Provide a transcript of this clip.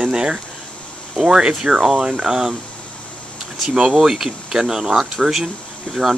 In there. Or if you're on T-Mobile, you could get an unlocked version. If you're on